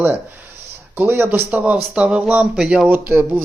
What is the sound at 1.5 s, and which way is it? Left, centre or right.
Speech, right.